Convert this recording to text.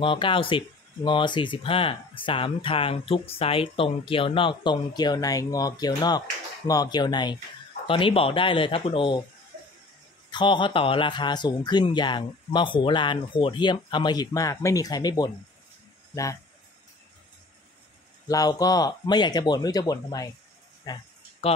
งอ 90 งอ 45 3 ทางทุกไซส์ตรงเกลียวนอกตรงเกลียวในงอเกลียวนอกงอเกลียวในตอนนี้บอกได้เลยครับคุณโอ ท่อข้อต่อราคาสูงขึ้นอย่างมโหฬารโหดเหี้ยมอำมหิตมากไม่มีใครไม่บ่น นะ เราก็ไม่อยากจะบ่นไม่รู้จะบ่นทำไม นะก็